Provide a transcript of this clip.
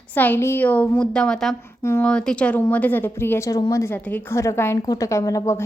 सायली मुद्दाम आता तिच्या रूममध्ये जाते, प्रियाच्या रूममध्ये जाते की खरं काय आणि खोटं काय मला बघायचं.